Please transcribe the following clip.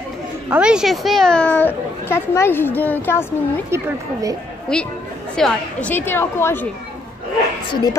En fait, j'ai fait 4 matchs de 15 minutes, il peut le prouver. Oui, c'est vrai. J'ai été l'encourager. Ce n'est pas